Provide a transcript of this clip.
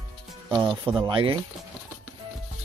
for the lighting.